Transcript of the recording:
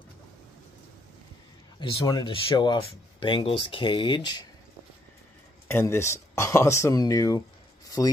I just wanted to show off Bengle's cage and this awesome new flea